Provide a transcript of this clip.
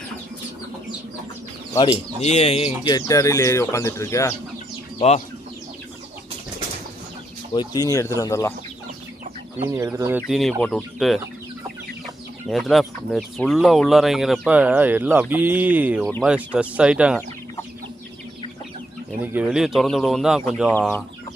வாடி, நீ ஏன் இங்கே எட்டு அறையில் ஏறி உக்காந்துட்டு இருக்க? வா, போய் தீனி எடுத்துகிட்டு வந்துடலாம். தீனி எடுத்துகிட்டு வந்து தீனியை போட்டு விட்டு, நேற்று ஃபுல்லாக உள்ளாரங்கிறப்ப எல்லாம் அப்படியே ஒரு மாதிரி ஸ்ட்ரெஸ் ஆகிட்டாங்க. இன்னைக்கு வெளியே திறந்து விடவும் தான் கொஞ்சம்.